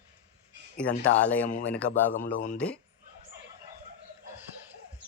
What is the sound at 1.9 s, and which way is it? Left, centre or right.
Speech, left.